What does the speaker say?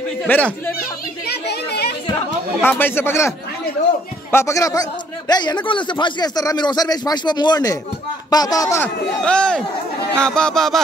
బేరా పైసా పక్కరా పా పక్కరా. రే వెనకోళ్ళు వస్తే ఫాస్ట్గా వేస్తారా మీరు? ఒకసారి వేసి ఫాస్ట్గా మూవ్ అండి. పా పా పా పా పా పా.